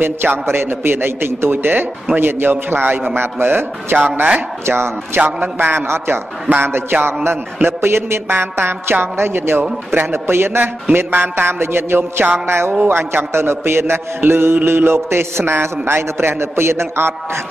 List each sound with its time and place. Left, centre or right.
0.0 s a man's voice: right
4.6 s a man's voice: right
6.5 s a sound: right
6.9 s a man's voice: right
12.0 s a sound: right
12.4 s a man's voice: right